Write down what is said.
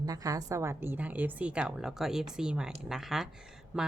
นะคะ สวัสดีทั้ง FC เก่าแล้วก็ FC ใหม่นะคะ มา